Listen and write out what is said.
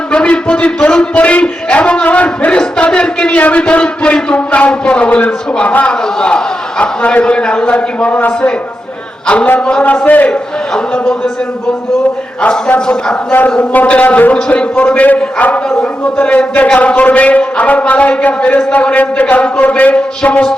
নবীর প্রতি দরুদ পড়ি এবং আমার ফেরেশতাদেরকে নিয়ে আমি দরুদ পড়ি, তোমরাও পড়ো। বলেন সুবহানাল্লাহ। আপনারাই বলেন, আল্লাহর কি মরণ আছে? আল্লাহর মরণ আছে? আল্লাহ বলতেছেন, বন্ধু, আপনার উম্মতেরা দরুদ শরীফ পড়বে, আপনার উম্মতেরা ইন্তেকাল করবে, আমার মালাইকা ফেরেশতাগণ ইন্তেকাল করবে, সমস্ত।